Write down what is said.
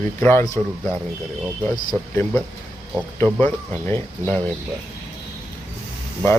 વિકરાળ સ્વરૂપ ધારણ કરે. August, September, October અને નવેમ્બર.